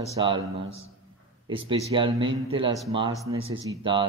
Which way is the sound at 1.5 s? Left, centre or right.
Centre.